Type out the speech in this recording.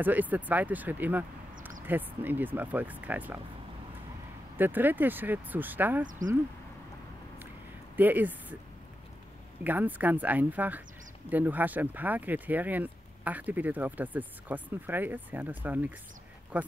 Also ist der zweite Schritt immer Testen in diesem Erfolgskreislauf. Der dritte Schritt zu starten, der ist ganz, ganz einfach, denn du hast ein paar Kriterien. Achte bitte darauf, dass es kostenfrei ist, ja, dass da nichts